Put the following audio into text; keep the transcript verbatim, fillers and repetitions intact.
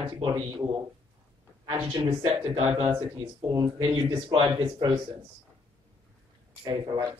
Antibody or antigen receptor diversity is formed, then you describe this process. Okay, for like